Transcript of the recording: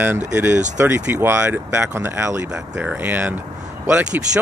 And it is 30 feet wide back on the alley back there. And what I keep showing